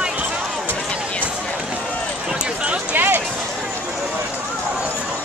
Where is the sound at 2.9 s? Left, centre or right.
Right.